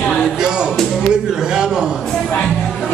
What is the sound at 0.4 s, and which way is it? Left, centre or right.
Music, centre.